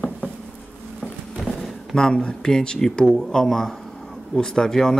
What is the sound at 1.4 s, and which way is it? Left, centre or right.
Speech, centre.